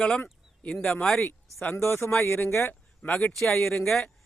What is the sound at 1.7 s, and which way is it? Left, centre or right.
Speech, left.